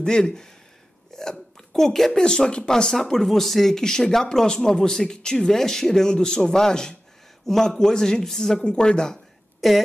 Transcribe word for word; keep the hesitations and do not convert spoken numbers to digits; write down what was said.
Dele. Qualquer pessoa que passar por você, que chegar próximo a você, que estiver cheirando Sauvage, uma coisa a gente precisa concordar, é.